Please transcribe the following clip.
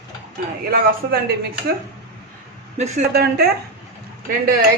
ఇలాగ వస్తుందండి mix. Mix చేద్దామంటే 2.